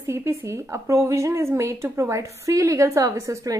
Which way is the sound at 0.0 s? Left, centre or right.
Right.